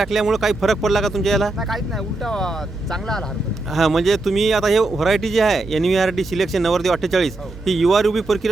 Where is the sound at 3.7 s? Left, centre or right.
Centre.